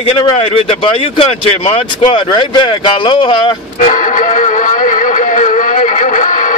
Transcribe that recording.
Taking a ride with the Bayou Country Mod Squad. Right back. Aloha. You got it right, you got it right, you got